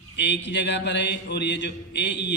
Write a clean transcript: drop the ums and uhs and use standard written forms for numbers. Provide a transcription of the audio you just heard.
ए की जगह पर है और ये जो ए ई।